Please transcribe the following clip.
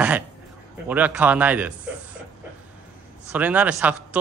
い。俺は買わないです。それならシャフト。